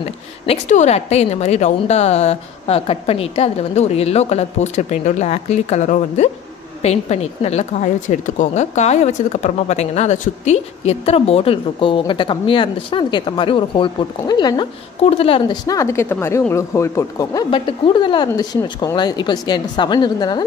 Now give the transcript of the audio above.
Next ஒரு அட்டை இந்த மாதிரி ரவுண்டாக கட் பண்ணிவிட்டு அதில் வந்து ஒரு yellow colour poster பெயிண்டோ இல்லை ஆக்ரிலிக் கலரோ வந்து பெயிண்ட் பண்ணிவிட்டு நல்லா காய வச்சு எடுத்துக்கோங்க. காய வச்சதுக்கப்புறமா பார்த்தீங்கன்னா அதை சுற்றி எத்தனை பாட்டில் இருக்கோ, உங்கள்கிட்ட கம்மியாக இருந்துச்சுன்னா அதுக்கேற்ற மாதிரி ஒரு ஹோல் போட்டுக்கோங்க. இல்லைன்னா கூடுதலாக இருந்துச்சுன்னா அதுக்கேற்ற மாதிரி உங்களுக்கு ஹோல் போட்டுக்கோங்க. பட் கூடுதலாக இருந்துச்சுன்னு வச்சுக்கோங்களேன், இப்போ என்கிட்ட 7 இருந்தனால.